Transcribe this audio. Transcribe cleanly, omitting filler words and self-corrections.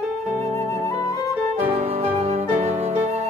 (no speech)